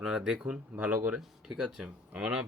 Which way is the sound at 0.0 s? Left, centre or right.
Centre.